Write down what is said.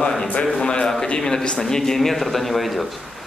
Поэтому на Академии написано «не геометр да не войдет».